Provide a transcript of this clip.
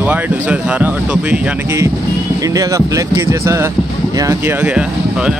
White, उसके बाद हरा और टोपी, यानी कि इंडिया का फ्लैग के जैसा यहाँ किया गया है। और।